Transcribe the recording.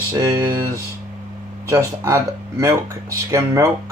This is just add milk, skim milk.